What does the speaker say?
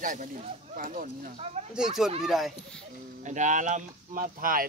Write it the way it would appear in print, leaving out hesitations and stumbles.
ได้ปลาดินปลาหล่นนี่นะ มันถึงชนพี่ใด ไอ้ดาเรามาถ่าย